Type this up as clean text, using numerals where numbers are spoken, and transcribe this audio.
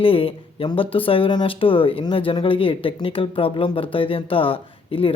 ಇಲ್ಲಿ 80,000ನಷ್ಟು ಇನ್ನು ಜನಗಳಿಗೆ ಟೆಕ್ನಿಕಲ್ ಪ್ರಾಬ್ಲಮ್ ಬರ್ತಾ ಇದೆ ಅಂತ ಇಲ್ಲಿ.